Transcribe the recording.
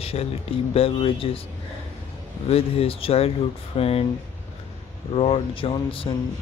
Specialty beverages with his childhood friend Rod Johnson.